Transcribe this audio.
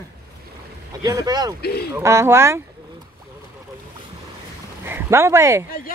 ¿A quién le pegaron? A Juan. Vamos pues.